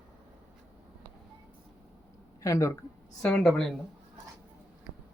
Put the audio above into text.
Hand work 799 தான்.